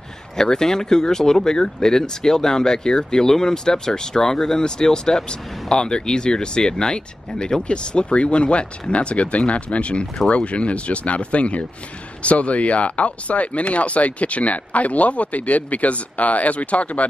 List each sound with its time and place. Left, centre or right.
0.4 s speech: centre; by 17.1 s left